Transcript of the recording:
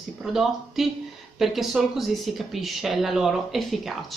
Prodotti, perché solo così si capisce la loro efficacia.